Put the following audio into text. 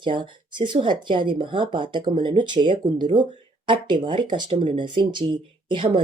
శిశుహత్యాది మహాపాతకములను చేయకుందురో అట్టి వారి కష్టములు నశించి.